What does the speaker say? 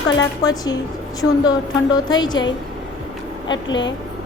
કલાક પછી છુંદો ઠંડો થઈ જાય એટલે.